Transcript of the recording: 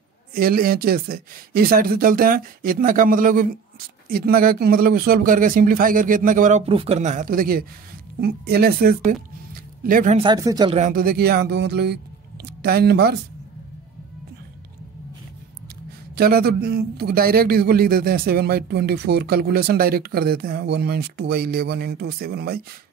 LHS है, इस side से चलते हैं। इतना का मतलब सोल्व करके सिंप्लीफाई करके इतना के बराबर प्रूफ करना है। तो देखिए LHS पे left hand side से चल रहे हैं, तो देखिए यहाँ तो मतलब tan inverse चल रहा है, तो डायरेक्ट इसको लिख देते हैं 7/24, कैलकुलेशन डायरेक्ट कर देते हैं 1 - 2/11 into 7 by।